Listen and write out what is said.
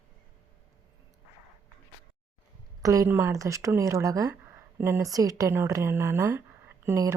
Clean ಮಾಡಿದಷ್ಟು ನೀರೊಳಗೆ ನೆನೆಸಿ ಇಟ್ಟೆ ನೋಡ್ರಿ ನಾನು. ನೀರು.